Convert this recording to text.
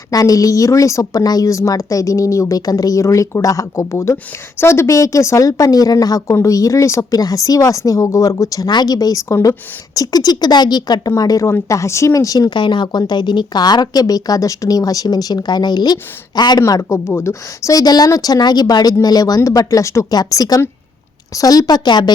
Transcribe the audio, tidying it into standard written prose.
ನಾನಿಲ್ಲಿ ಈರುಳ್ಳಿ ಸೊಪ್ಪನ್ನು ಯೂಸ್ ಮಾಡ್ತಾ ಇದ್ದೀನಿ. ನೀವು ಬೇಕಂದರೆ ಈರುಳ್ಳಿ ಕೂಡ ಹಾಕೋಬೋದು. ಸೊ ಅದು ಬೇಯಕ್ಕೆ ಸ್ವಲ್ಪ ನೀರನ್ನು ಹಾಕ್ಕೊಂಡು ಈರುಳ್ಳಿ ಸೊಪ್ಪಿನ ಹಸಿ ವಾಸನೆ ಹೋಗೋವರೆಗೂ ಚೆನ್ನಾಗಿ ಬೇಯಿಸ್ಕೊಂಡು ಚಿಕ್ಕ ಚಿಕ್ಕದಾಗಿ ಕಟ್ ಮಾಡಿರುವಂಥ ಹಸಿಮೆಣಸಿನ್ಕಾಯಿನ ಹಾಕ್ಕೊತಾ ಇದ್ದೀನಿ. ಖಾರಕ್ಕೆ ಬೇಕಾದಷ್ಟು ನೀವು ಹಸಿಮೆಣಸಿನ್ಕಾಯಿನ ಇಲ್ಲಿ ಆ್ಯಡ್ ಮಾಡ್ಕೋಬೋದು. ಸೊ ಇದೆಲ್ಲನೂ ಚೆನ್ನಾಗಿ ಬಾಡಿದ ಮೇಲೆ ಒಂದು ಬಟ್ಲಷ್ಟು ಕ್ಯಾಪ್ಸಿಕಮ್, ಸ್ವಲ್ಪ ಕ್ಯಾಬೇಜ್.